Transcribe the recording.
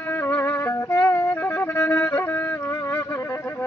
(no speech)